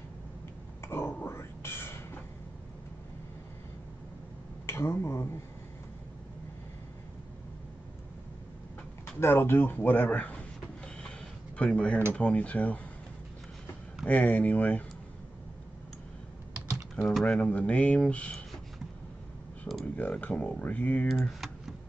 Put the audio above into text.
All right. Come on. That'll do. Whatever. Putting my hair in a ponytail. Anyway. Gonna random the names. So we got to come over here.